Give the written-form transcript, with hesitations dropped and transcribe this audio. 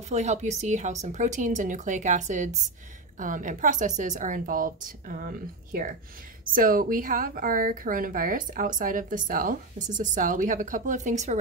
Hopefully help you see how some proteins and nucleic acids and processes are involved here. So we have our coronavirus outside of the cell. This is a cell. We have a couple of things for